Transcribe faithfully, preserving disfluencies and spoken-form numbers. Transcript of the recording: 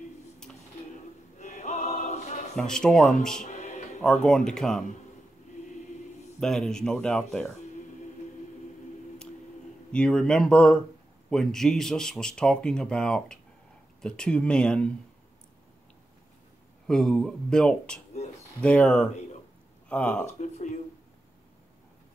Now, storms are going to come. That is no doubt there. You remember when Jesus was talking about the two men who built their uh,